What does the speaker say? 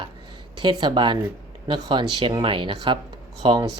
เทศบาลนครเชียงใหม่นะครับคลอง